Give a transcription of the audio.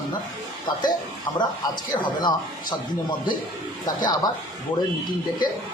না, তাতে আমরা আজকে হবে না, 7 দিনের মধ্যেই তাকে আবার বোর্ডের মিটিং ডেকে।